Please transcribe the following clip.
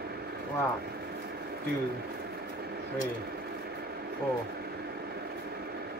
1, 2, 3, 4.